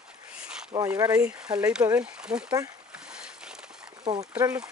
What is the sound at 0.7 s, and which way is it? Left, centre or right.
Speech, centre.